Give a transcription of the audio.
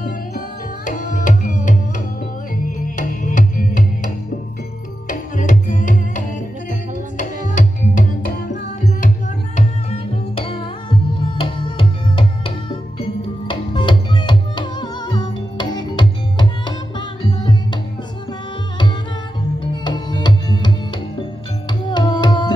Jarene bakalan rek.